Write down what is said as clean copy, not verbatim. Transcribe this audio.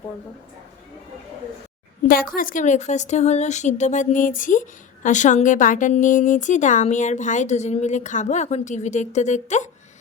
করব। দেখো আজকে ব্রেকফাস্টে হলো সিদ্ধ ভাত নিয়েছি আর সঙ্গে বাটার নিয়ে নিয়েছি। এটা আমি আর ভাই দুজন মিলে খাবো এখন টিভি দেখতে দেখতে।